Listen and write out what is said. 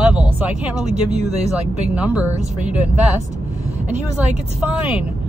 Level, so I can't really give you these like big numbers for you to invest. And he was like, it's fine.